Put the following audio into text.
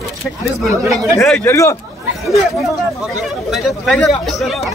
జరుగు.